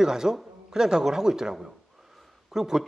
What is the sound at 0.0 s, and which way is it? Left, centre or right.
A man's voice, centre.